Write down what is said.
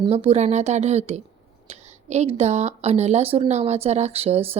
पद्मपुराणात आढळते. एकदा अनलासूर नावाचा राक्षस.